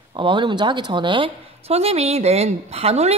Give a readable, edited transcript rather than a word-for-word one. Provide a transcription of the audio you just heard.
마무리 문제 하기 전에 선생님이 낸 반올림.